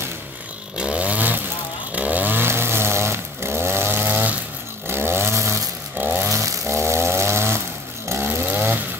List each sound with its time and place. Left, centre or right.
0.7 s chainsaw: centre
6.3 s a sound: right
8.1 s chainsaw: right